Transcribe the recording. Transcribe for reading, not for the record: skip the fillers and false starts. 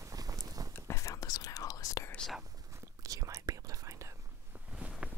I found this one at Hollister, so you might be able to find it.